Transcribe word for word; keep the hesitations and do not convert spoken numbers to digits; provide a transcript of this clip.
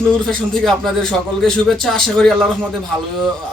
নূর fashion থেকে আপনাদের সকলকে শুভেচ্ছা। আশা করি আল্লাহর রহমতে ভালো।